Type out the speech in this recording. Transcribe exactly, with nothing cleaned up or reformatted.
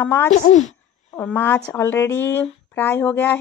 माछ और माछ ऑलरेडी फ्राई हो गया।